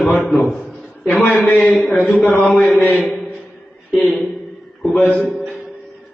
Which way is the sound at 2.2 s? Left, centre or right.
Left.